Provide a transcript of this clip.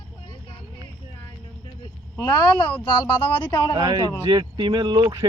না না, জাল বাঁধা বাঁধিতে আমরা নামতে পারবো না। যে টিমের লোক।